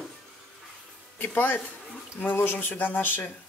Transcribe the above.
Кипает, мы ложим сюда наши